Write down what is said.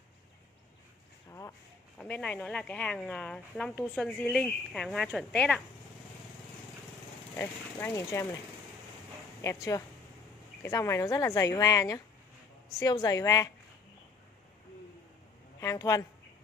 Đó. Còn bên này nó là cái hàng Long Tu Xuân Di Linh, hàng hoa chuẩn Tết ạ. Đây, các bác nhìn cho em này. Đẹp chưa? Cái dòng này nó rất là dày hoa nhá. Siêu dày hoa. Hàng thuần.